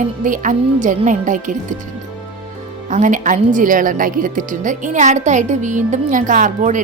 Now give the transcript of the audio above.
5 എണ്ണം ഉണ്ടാക്കിയെടുത്തിട്ടുണ്ട്. അങ്ങനെ 5 ഇലകൾ ഉണ്ടാക്കിയെടുത്തിട്ടുണ്ട്. ഇനി അടുത്തായിട്ട് വീണ്ടും ഞാൻ കാർഡ്ബോർഡ്.